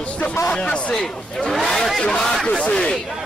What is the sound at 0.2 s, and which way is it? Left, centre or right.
Speech, left.